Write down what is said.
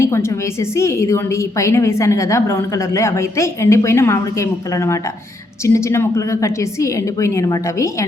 కొంచెం వేసేసి ఇదిగోండి ఈ పైన వేసాను కదా బ్రౌన్ కలర్లో, అవైతే ఎండిపోయిన మామిడికాయ ముక్కలు అనమాట. చిన్న చిన్న ముక్కలుగా కట్ చేసి ఎండిపోయినాయి అనమాట అవి.